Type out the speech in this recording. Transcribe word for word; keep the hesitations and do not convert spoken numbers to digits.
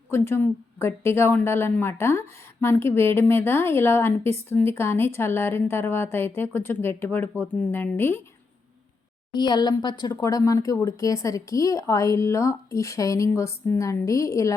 కొంచెం గట్టిగా ఉండాలన్నమాట. మనకి వేడి మీద ఇలా అనిపిస్తుంది, కానీ చల్లారిన తర్వాత అయితే కొంచెం గట్టి పడిపోతుందండి. ఈ అల్లం పచ్చడి కూడా మనకి ఉడికేసరికి ఆయిల్లో ఈ షైనింగ్ వస్తుందండి. ఇలా.